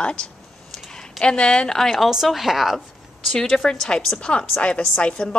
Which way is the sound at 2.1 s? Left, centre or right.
Centre.